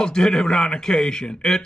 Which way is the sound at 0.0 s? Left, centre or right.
Left.